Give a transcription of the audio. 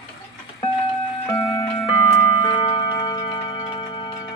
(no speech)